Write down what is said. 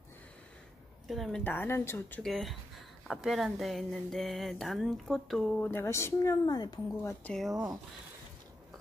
그 다음에 나는 저쪽에 앞베란다에 있는데 난꽃도 내가 10년 만에 본 것 같아요.